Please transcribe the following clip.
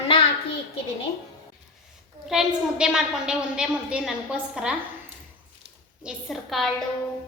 ಅನ್ನ ಹಾಕಿ ಇಕ್ಕಿದ್ದೀನಿ ಫ್ರೆಂಡ್ಸ್. ಮುದ್ದೆ ಮಾಡಿಕೊಂಡೆ, ಒಂದೇ ಮುದ್ದೆ ನನಗೋಸ್ಕರ. ಹೆಸ್ರು ಕಾಳು.